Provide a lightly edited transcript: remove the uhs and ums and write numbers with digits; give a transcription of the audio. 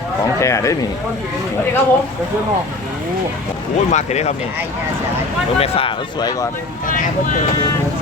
ของแท้ได้นี่ สวัสดีครับผม โอ้ยมาเถอะได้ครับนี่ เออแม่ค้าเขาสวยก่อน